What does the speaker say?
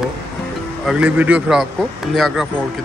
अगली वीडियो फिर आपको नियाग्रा फॉल की।